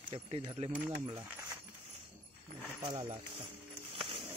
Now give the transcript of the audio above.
शेपटी धरले म्हणून जमला, नाही तर पळाला असता.